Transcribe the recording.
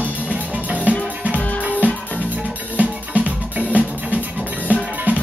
(no speech)